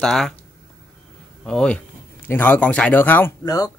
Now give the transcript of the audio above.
Ta. Ôi, điện thoại còn xài được không? Được.